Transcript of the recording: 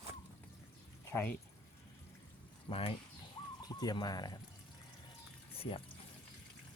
ใช้ ไม้ ที่เตรียมมานะครับ เสียบ